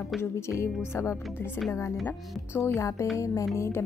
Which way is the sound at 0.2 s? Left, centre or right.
Left.